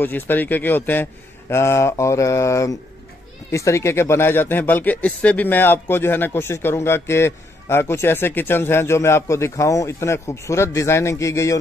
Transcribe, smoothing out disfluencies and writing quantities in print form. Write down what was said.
कुछ इस तरीके के होते हैं और इस तरीके के बनाए जाते हैं। बल्कि इससे भी मैं आपको जो है ना कोशिश करूंगा कि कुछ ऐसे किचन्स हैं जो मैं आपको दिखाऊं। इतने खूबसूरत डिजाइनिंग की गई है।